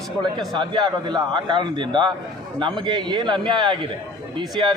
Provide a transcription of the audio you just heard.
ಇಸ್ಕೊಳ್ಳೋಕ್ಕೆ ಸಾಧ್ಯ ಆಗೋದಿಲ್ಲ. ಆ ಕಾರಣದಿಂದ ನಮಗೆ ಏನು ಅನ್ಯಾಯ ಆಗಿದೆ, DCR.